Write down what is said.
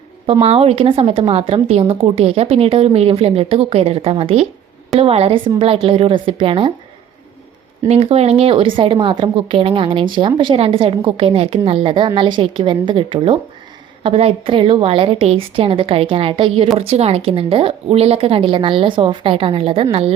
അപ്പോൾ മാവ് ഒഴിക്കുന്ന സമയത്ത് മാത്രം തീ ഒന്ന് കൂട്ടി വയ്ക്കുക. പിന്നീട് ഒരു മീഡിയം ഫ്ലെയിമിലിട്ട് കുക്ക് ചെയ്തെടുത്താൽ മതി. ഇത് വളരെ സിമ്പിളായിട്ടുള്ള ഒരു റെസിപ്പിയാണ്. നിങ്ങൾക്ക് വേണമെങ്കിൽ ഒരു സൈഡ് മാത്രം കുക്ക് ചെയ്യണമെങ്കിൽ അങ്ങനെയും ചെയ്യാം. പക്ഷേ രണ്ട് സൈഡും കുക്ക് ചെയ്യുന്നതായിരിക്കും നല്ലത്. എന്നാലേ ശരിക്കും വെന്ത് കിട്ടുള്ളൂ. അപ്പോൾ ഇതാ ഇത്രയേ ഉള്ളൂ. വളരെ ടേസ്റ്റിയാണ് ഇത് കഴിക്കാനായിട്ട്. ഈ ഒരു കുറച്ച് കാണിക്കുന്നുണ്ട്. ഉള്ളിലൊക്കെ കണ്ടില്ലേ, നല്ല സോഫ്റ്റ് ആയിട്ടാണുള്ളത്. നല്ല